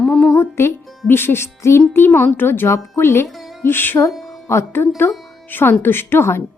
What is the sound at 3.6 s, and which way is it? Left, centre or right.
Speech, left.